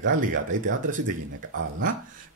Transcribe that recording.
Μεγάλη γάτα, είτε άντρας είτε γυναίκα. Αλλά